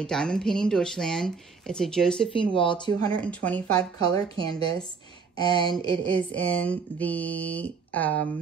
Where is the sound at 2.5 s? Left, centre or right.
Centre.